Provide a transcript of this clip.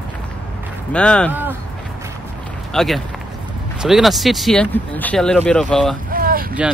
Man. Okay. So we're gonna sit here and share a little bit of our journey.